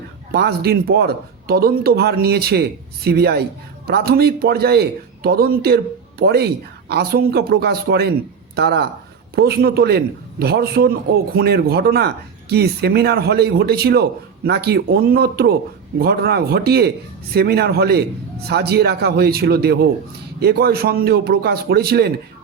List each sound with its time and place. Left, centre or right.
0.3 s a man's voice: right